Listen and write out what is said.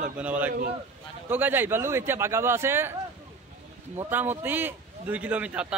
বনাব লাগিব। তো গাইজ, আহি পালো। এতিয়া বাগাব আছে মোটামুটি 2 কিলোমিটাৰ।